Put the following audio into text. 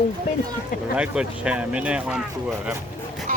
กดไลค์กดแชร์ไม่แน่ออนทัวร์ครับ